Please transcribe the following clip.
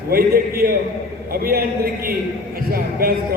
वैद्यकीय, अभियांत्रिकी अशा अभ्यासक्रम.